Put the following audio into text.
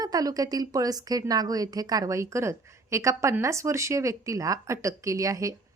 तालुक्यातील पळसखेड नागो येथे कारवाई करत एका 50 वर्षीय व्यक्तीला अटक केली आहे.